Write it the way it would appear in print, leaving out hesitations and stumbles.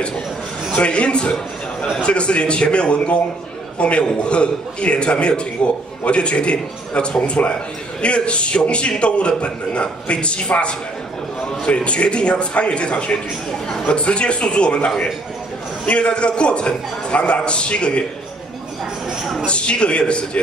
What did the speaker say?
错。所以因此，这个事情前面文攻，后面武吓，一连串没有停过，我就决定要冲出来，因为雄性动物的本能啊被激发起来，所以决定要参与这场选举，我直接诉诸我们党员，因为在这个过程长达七个月，7个月的时间。